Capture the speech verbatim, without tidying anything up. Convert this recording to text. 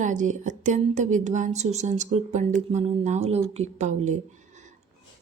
राजे अत्यंत विद्वान सुसंस्कृत पंडित म्हणून नावलौकिक पावले.